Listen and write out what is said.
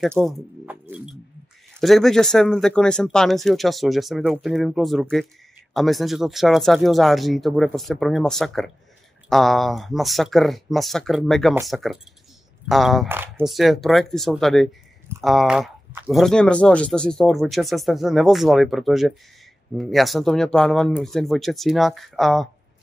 Jako řekl bych, že jsem jako nejsem pánem svého času, že se mi to úplně vymklo z ruky a myslím, že to 23. září to bude prostě pro mě masakr. A masakr, masakr, mega masakr. A prostě projekty jsou tady a hrozně mrzelo, že jste si z toho dvojčece jste se nevozvali, protože já jsem to měl plánovaný ten dvojčec jinak a